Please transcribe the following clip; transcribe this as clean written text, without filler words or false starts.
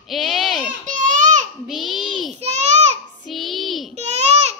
A B C.